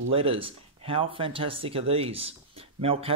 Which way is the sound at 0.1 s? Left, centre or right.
Centre.